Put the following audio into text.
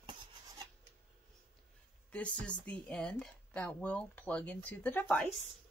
This is the end that will plug into the device.